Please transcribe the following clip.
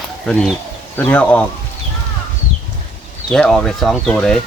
ตัวนี้เอาออก แกะออกได้สองตัวเลย